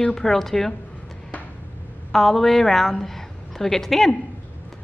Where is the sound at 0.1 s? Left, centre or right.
Centre.